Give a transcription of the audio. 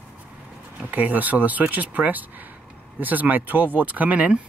Okay, so the switch is pressed. This is my 12 volts coming in.